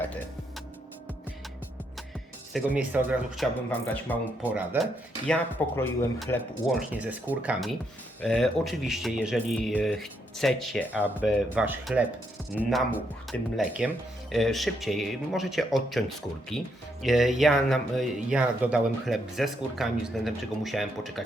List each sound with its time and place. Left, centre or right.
2.5 s speech: centre